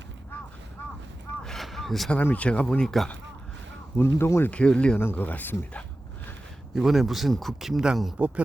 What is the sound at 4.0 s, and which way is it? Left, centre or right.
Speech, left.